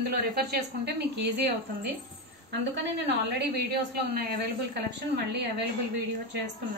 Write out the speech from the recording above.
ఇందులో రిఫర్ చేసుకుంటే మీకు ఈజీ అవుతుంది. అందుకని నేను ఆల్రెడీ వీడియోస్లో ఉన్న అవైలబుల్ కలెక్షన్ మళ్ళీ అవైలబుల్ వీడియో చేస్తున్నాను.